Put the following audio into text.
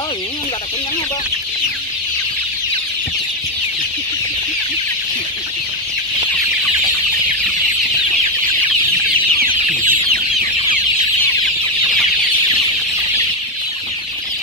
Oh, ini nggak ada kenyangnya, Bang.